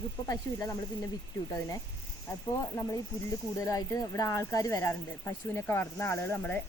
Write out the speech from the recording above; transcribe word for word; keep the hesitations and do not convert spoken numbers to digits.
ഇപ്പോൾ പശുവില്ല, നമ്മൾ പിന്നെ വിറ്റു കേട്ടോ അതിനെ. അപ്പോൾ നമ്മൾ ഈ പുല്ല് കൂടുതലായിട്ട് ഇവിടെ ആൾക്കാർ വരാറുണ്ട്. പശുവിനൊക്കെ വളർത്തുന്ന ആളുകൾ നമ്മുടെ.